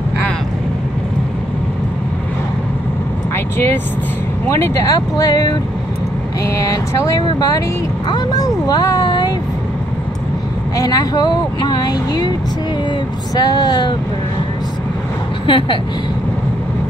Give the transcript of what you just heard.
I just wanted to upload and tell everybody I'm alive. And I hope my YouTube subbers.